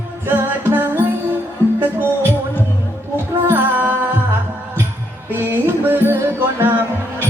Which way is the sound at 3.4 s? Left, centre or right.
Right.